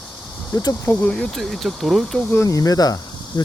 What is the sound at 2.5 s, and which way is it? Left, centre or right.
Speech, left.